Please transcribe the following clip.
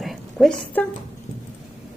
Questa.